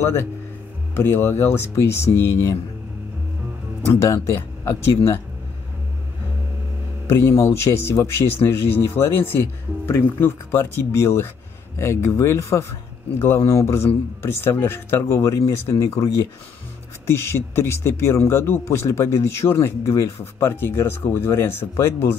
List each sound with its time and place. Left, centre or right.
0.9 s speech: left
4.0 s speech: left
7.1 s speech: left
17.0 s speech: left